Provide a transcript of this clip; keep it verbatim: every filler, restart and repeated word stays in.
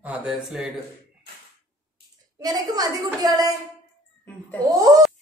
അതെ, സ്ലൈഡ്. ഇങ്ങനെയൊക്കെ മതി കുട്ടികളെ. ഓ.